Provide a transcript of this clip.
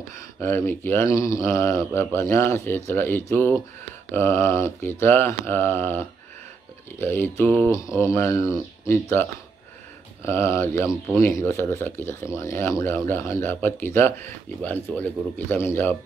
Demikian bapaknya. Setelah itu kita yaitu meminta diampuni dosa-dosa kita semuanya ya. Mudah-mudahan dapat kita dibantu oleh guru kita menjawab.